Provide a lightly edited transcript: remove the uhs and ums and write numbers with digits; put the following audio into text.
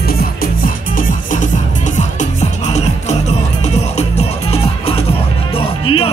Zak maar lekker door, door, door. Zak maar door, door.